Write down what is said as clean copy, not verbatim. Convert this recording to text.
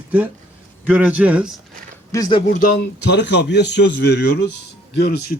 Göreceğiz. Biz de buradan Tarık abiye söz veriyoruz. Diyoruz ki